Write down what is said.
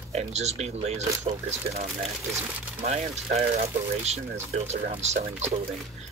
And just be laser focused in on that, because my entire operation is built around selling clothing.